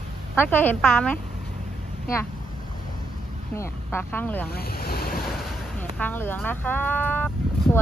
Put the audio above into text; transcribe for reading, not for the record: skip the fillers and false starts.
ท่านเคยเห็นปลาไหม เนี่ย ปลาข้างเหลืองเนี่ย เนี่ยข้างเหลืองนะครับ